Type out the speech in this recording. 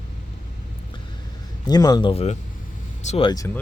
Niemal nowy. Słuchajcie, no.